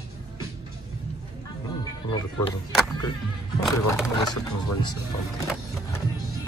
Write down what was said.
No recuerdo. Okay. Vamos a llevar como esa que nos vaya a hacer falta.